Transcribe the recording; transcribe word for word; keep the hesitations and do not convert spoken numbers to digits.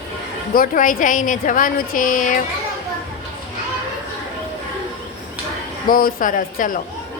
ગોઠવાઈ જઈને જવાનું છે. બહુ સરસ, ચલો.